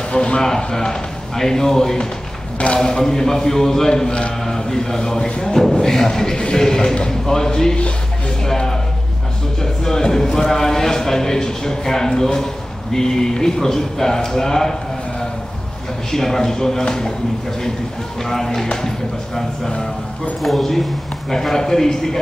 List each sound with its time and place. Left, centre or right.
0.1 s a man's voice: left
8.5 s a sound: centre
9.6 s a man's voice: centre
18.2 s a man's voice: centre